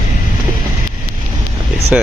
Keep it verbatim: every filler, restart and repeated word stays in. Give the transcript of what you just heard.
দেখছেন?